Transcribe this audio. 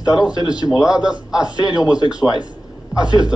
Estarão sendo estimuladas a serem homossexuais. Assista.